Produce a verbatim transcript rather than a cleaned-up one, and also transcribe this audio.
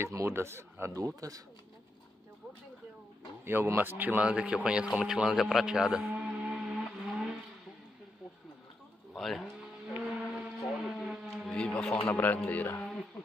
Mudas adultas. E algumas tilânsias que eu conheço como tilânsia prateada. Olha. Viva a fauna brasileira.